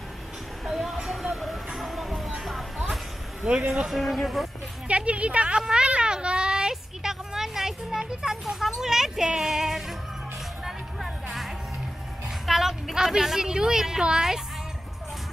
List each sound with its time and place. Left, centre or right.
1.3 s music: centre
3.4 s speech: centre
4.8 s a woman's voice: right
6.7 s a sound: centre
9.4 s music: centre
12.4 s a woman's voice: centre